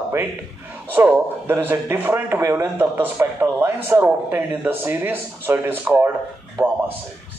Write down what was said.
Orbit. So there is a different wavelength of the spectral lines are obtained in the series, so it is called Balmer series.